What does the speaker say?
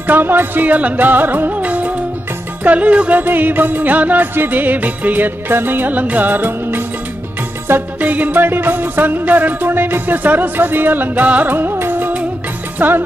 காமாட்சி அலங்காரம். கலியுக தெய்வம் ஞானாட்சி தேவிக்கு எத்தனை அலங்காரம். சக்தியின் வடிவம் சங்கரன் துணைவிக்கு சரஸ்வதி அலங்காரம்.